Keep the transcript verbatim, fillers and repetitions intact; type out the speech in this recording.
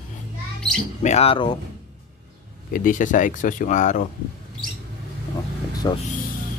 May arrow. Pwede siya sa exhaust yung arrow. Oh, exhaust.